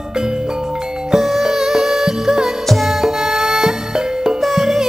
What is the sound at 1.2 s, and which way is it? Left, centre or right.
Music, centre.